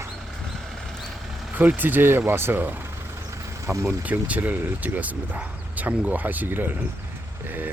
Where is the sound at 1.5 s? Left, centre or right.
Centre.